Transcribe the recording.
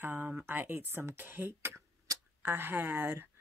I ate some cake. I had